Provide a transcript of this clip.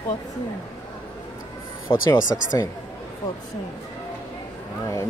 14. 14 or 16? 14.